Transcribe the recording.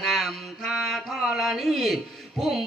น้ำท่าธรณี ภูมิ